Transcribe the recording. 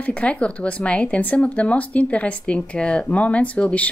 Record was made, and some of the most interesting moments will be shown.